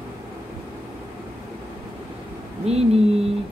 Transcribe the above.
Mini.